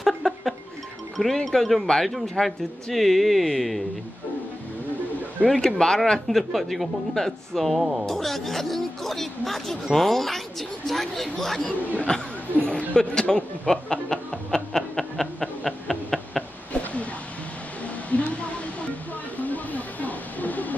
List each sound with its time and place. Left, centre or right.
0.0 s a sound: centre
1.1 s speech: centre
5.5 s speech: centre
6.2 s speech: centre
12.1 s speech: left
12.9 s music: centre
18.1 s a sound: left